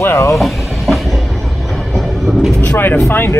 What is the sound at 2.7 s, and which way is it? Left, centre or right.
Speech, left.